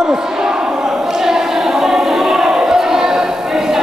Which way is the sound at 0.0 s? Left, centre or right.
Centre.